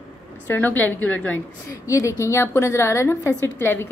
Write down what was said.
Sternoclavicular joint. ये देखें, ये आपको नजर आ रहा है ना फैसेट क्लेविकल।